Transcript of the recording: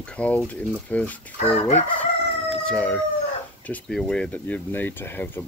Cold in the first 4 weeks, so just be aware that you need to have them.